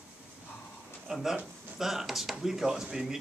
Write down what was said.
And that we got as being